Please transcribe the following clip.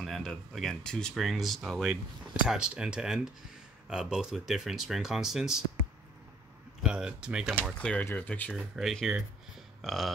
On the end of, again, two springs laid attached end to end, both with different spring constants. To make that more clear, I drew a picture right here.